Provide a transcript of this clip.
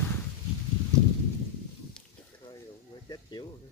Khơi đủ chết chịu.